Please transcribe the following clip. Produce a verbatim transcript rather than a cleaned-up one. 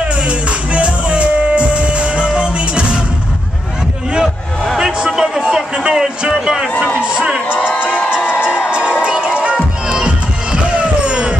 Yeah. Make some motherfucking noise, Jeremiah fifty Cent.